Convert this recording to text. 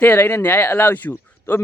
રહીને ન્યાય અલાવશું. તો.